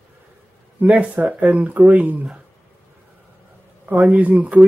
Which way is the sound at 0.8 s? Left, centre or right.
Right.